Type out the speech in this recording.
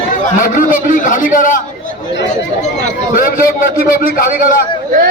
मधली पब्लिक खाली करा. स्वयंसेवक, मधली पब्लिक खाली करा.